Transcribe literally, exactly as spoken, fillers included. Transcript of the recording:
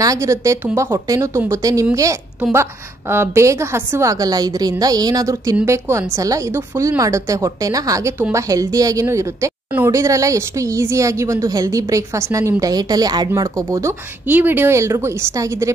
ಚೆನ್ನಾಗಿರುತ್ತೆ, ತುಂಬ ಹೊಟ್ಟೆನೂ ತುಂಬುತ್ತೆ, ನಿಮಗೆ ತುಂಬ ಬೇಗ ಹಸಿವಾಗಲ್ಲ. ಇದರಿಂದ ಏನಾದರೂ ತಿನ್ನಬೇಕು ಅನ್ಸಲ್ಲ, ಇದು ಫುಲ್ ಮಾಡುತ್ತೆ ಹೊಟ್ಟೆನ, ಹಾಗೆ ತುಂಬ ಹೆಲ್ದಿಯಾಗಿಯೂ ಇರುತ್ತೆ. ನೋಡಿದ್ರಲ್ಲ ಎಷ್ಟು ಈಸಿಯಾಗಿ ಒಂದು ಹೆಲ್ದಿ ಬ್ರೇಕ್ಫಾಸ್ಟ್ನ ನಿಮ್ಮ ಡಯಟಲ್ಲಿ ಆ್ಯಡ್ ಮಾಡ್ಕೋಬೋದು. ಈ ವಿಡಿಯೋ ಎಲ್ರಿಗೂ ಇಷ್ಟ ಆಗಿದ್ರೆ.